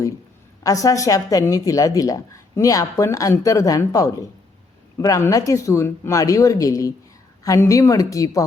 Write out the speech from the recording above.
असा शाप त्यांनी तिला दिला नि आपण अंतर्धान पावले. ब्राह्मणाची सून माडीवर गेली. हंडी मडकी.